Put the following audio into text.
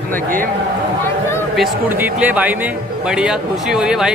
अपना game. Biscuit जीत लिए भाई ने, बढ़िया खुशी हो रही है भाई।